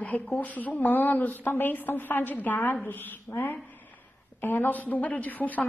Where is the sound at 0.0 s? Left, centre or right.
Left.